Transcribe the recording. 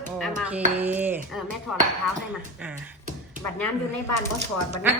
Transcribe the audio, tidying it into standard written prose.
โอเค เออแม่ถอดรองเท้าให้มา อ่า บัดน้ำอยู่ในบ้านบ่ถอดบัดน้ำ